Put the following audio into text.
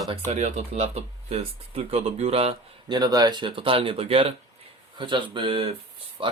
A tak serio, to ten laptop jest tylko do biura, nie nadaje się totalnie do gier. Chociażby w